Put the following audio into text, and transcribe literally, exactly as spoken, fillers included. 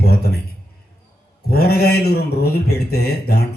పోతున్నాయి. కూరగాయలు రెండు రోజులు పెడితే దాంట్లో.